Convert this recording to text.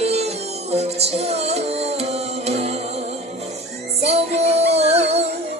Zaman.